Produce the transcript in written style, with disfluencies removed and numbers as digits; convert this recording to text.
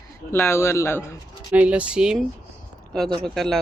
লাউ আর লাউ। নইল সিম, ও দেখউক্কা লাউ।